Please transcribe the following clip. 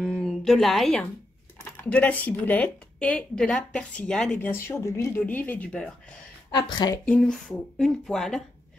De l'ail, de la ciboulette et de la persillade et bien sûr de l'huile d'olive et du beurre. Après, il nous faut une poêle.